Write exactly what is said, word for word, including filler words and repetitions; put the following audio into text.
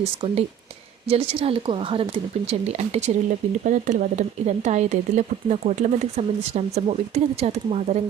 తీసుకోండి. జలచరాలకు ఆహారం తినిపించండి. అంటే చెరువుల్లో పిండి పదార్థాలు వదలడం. ఇదంతా ఆయా తేదీలో పుట్టిన కోట్ల మందికి సంబంధించిన అంశము. వ్యక్తిగత జాతకం ఆధారంగా.